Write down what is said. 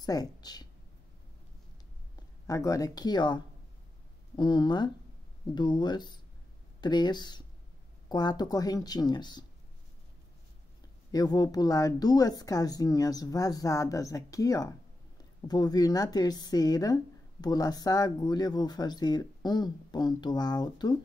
7. Agora, aqui, ó, uma, duas, três, quatro correntinhas. Eu vou pular duas casinhas vazadas aqui, ó. Vou vir na terceira, vou laçar a agulha, vou fazer um ponto alto.